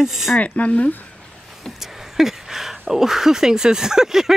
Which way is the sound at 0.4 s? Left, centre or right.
Left.